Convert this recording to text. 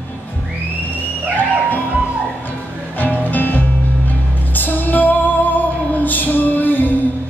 To know when you leave.